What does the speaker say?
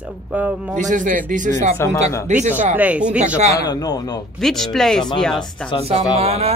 Moment? This is a Punta. This is a Place? Punta Cana. No. Which place we are standing? Santa Barbara.